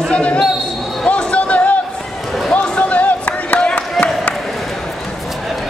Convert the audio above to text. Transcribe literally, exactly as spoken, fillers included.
On the hips! Post on the hips! Post on the hips! Here you go.